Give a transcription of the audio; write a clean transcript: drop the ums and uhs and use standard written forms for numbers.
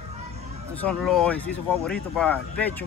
Estos son los ejercicios favoritos para el pecho.